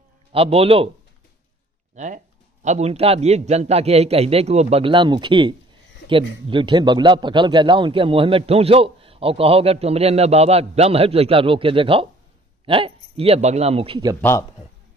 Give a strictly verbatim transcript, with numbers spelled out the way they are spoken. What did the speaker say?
अब बोलो, है? अब उनका भी जनता के यही कह दे कि वो बगलामुखी के जूठे बगला पकड़ के लाओ, उनके मुंह में ठूसो और कहो अगर तुम्हारे में बाबा दम है तो इसका रोक के दिखाओ। है? ये बगलामुखी के बाप है।